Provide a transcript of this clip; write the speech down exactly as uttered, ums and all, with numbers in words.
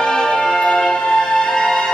(no speech)